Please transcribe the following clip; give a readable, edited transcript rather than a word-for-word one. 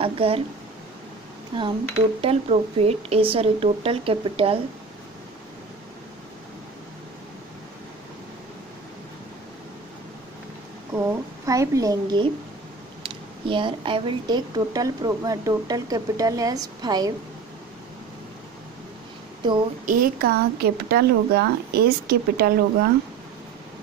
अगर हम total profit, sorry, total capital को 5 लेंगे, here I will take total capital as 5, तो ए का कैपिटल होगा, एस कैपिटल होगा।